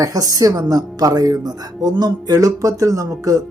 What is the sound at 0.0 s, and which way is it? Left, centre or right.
Speech, right.